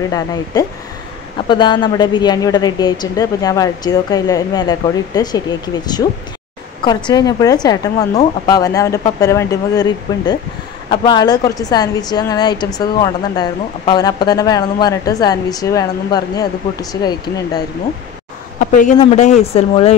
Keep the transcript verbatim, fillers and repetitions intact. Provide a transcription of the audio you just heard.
ഇടാനായിട്ട്. അപ്പോൾ ഇതാ നമ്മുടെ ബിരിയാണി ഇവിടെ റെഡി ആയിട്ടുണ്ട്. അപ്പോൾ ഞാൻ വഴറ്റിയതൊക്കെ അതിൽ മേലേക്കൂടി ഇട്ട് ശരിയാക്കി വെച്ചു. കുറച്ച് കഴിഞ്ഞപ്പോഴേ ചേട്ടൻ വന്നു. അപ്പോൾ അവൻ അവന്റെ പപ്പര വണ്ടിമ്മ കയറി ഇരിപ്പുണ്ട്. അപ്പോൾ ആൾ കുറച്ച് സാൻഡ്വിച്ച് അങ്ങനെ ഐറ്റംസൊക്കെ കൊണ്ടുവന്നിട്ടുണ്ടായിരുന്നു. അപ്പോൾ അവൻ അപ്പം തന്നെ വേണമെന്ന് പറഞ്ഞിട്ട് സാൻഡ്വിച്ച് വേണമെന്നും പറഞ്ഞ് അത് പൊട്ടിച്ച് കഴിക്കുന്നുണ്ടായിരുന്നു. അപ്പോഴേക്കും നമ്മുടെ ഹേസൽ മോള്.